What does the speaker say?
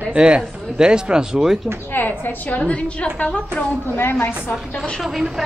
É, 10 para as 8. É, 7 horas a gente já tava pronto, né? Mas só que tava chovendo pra